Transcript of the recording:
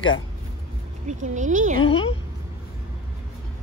Go. Pequenininha? Uhum.